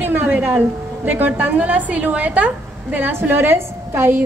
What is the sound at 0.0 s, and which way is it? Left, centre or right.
A woman's voice, right.